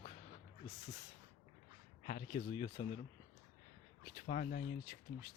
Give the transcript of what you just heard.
Issız. Herkes uyuyor sanırım. Kütüphaneden yeni çıktım işte.